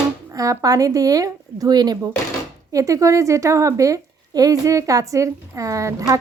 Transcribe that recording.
পানি দিয়ে ধুয়ে নেব। এতে করে যেটা হবে, এই যে কাচের ঢাক।